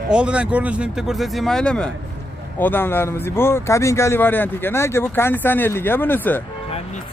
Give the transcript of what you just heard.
Oldidan ko'rinishini bitta ko'rsatsak maylimi? Odamlarimiz. Bu kabinkali variant ekan, aka, bu konditsionerlik bunisi.